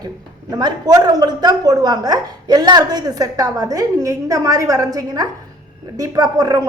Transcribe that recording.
இந்த மாதிரி போடுறவங்களுக்கு தான் போடுவாங்க, எல்லாருக்கும் இது செட் ஆகாது. நீங்கள் இந்த மாதிரி வரைஞ்சிங்கன்னா டீப்பாக போடுறவங்க.